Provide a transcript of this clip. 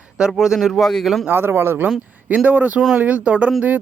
தற்பொழுது நிர்வாகிகளும் ஆதரவாளர்களும். இந்த ஒரு சூழ்நிலையில் தொடர்ந்து